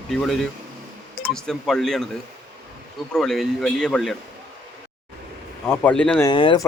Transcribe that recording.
അടിപൊളി ഒരു Christian പള്ളിയാണിത്. Super പള്ളി, വലിയ വലിയ പള്ളിയാണ്. ആ പള്ളിനെ നേരെ.